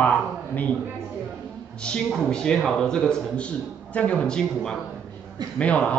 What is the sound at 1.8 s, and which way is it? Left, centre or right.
Speech, centre.